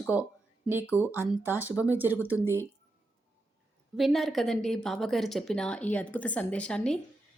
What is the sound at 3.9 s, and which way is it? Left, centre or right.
A woman's voice, centre.